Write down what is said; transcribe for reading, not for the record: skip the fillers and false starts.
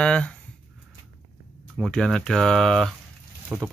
Kemudian ada tutup.